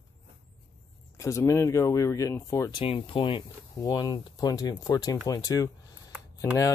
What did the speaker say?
Because a minute ago we were getting 14.1, 14.2, and now